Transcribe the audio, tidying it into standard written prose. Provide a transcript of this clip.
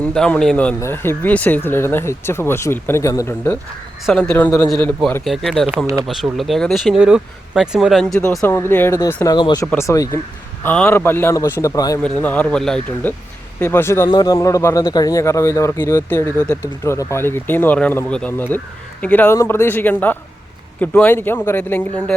ചിന്താമണി എന്ന് പറഞ്ഞ heavy സൈസിലിരുന്ന HF പശു വിൽപ്പനയ്ക്ക് വന്നിട്ടുണ്ട്. സ്ഥലം തിരുവനന്തപുരം ജില്ലയിൽ ഇപ്പോൾ KK dairy ഫാമിലാണ് പശു ഉള്ളത്. ഏകദേശം ഇനി ഒരു മാക്സിമം ഒരു 5 ദിവസം മുതൽ 7 ദിവസത്തിനകം പശു പ്രസവിക്കും. 6 പല്ലാണ് പശുവിന്റെ പ്രായം വരുന്നത്. 6 പല്ലായിട്ടുണ്ട്. ഈ പശു തന്നവർ നമ്മളോട് പറഞ്ഞത് കഴിഞ്ഞ കറവയിൽ അവർക്ക് 27-28 ലിറ്റർ വരെ പാല് കിട്ടിയെന്ന് പറഞ്ഞാണ് നമുക്ക് തന്നത്. എങ്കിലും അതൊന്നും പ്രതീക്ഷിക്കേണ്ട, കിട്ടുമായിരിക്കാം, നമുക്കറിയത്തില്ല. എങ്കിലും എന്റെ